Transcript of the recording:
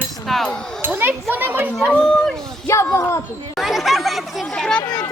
Вони можуть. Я багато.